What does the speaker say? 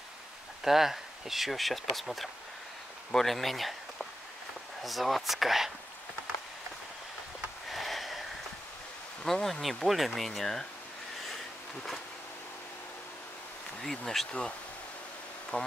Та еще сейчас посмотрим. Более-менее заводская. Ну, не более-менее, а. Тут видно, что, по-моему,